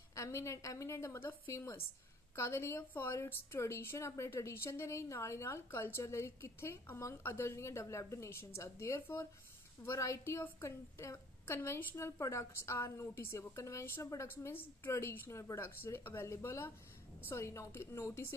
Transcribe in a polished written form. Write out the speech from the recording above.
Eminent, eminent دا مطلب فیمس۔ کاہدے لئی؟ For it's tradition, اپنے ٹریڈیشن دے لئی، نال ہی نال کلچر دے لئی۔ کتھے؟ امنگ ادر جیہڑیاں ڈویلپڈ نیشنز آ۔ Therefore, variety of conventional products are noticeable. Conventional products means traditional products جیہڑے اویلیبل آ، سوری، نوٹسیبل۔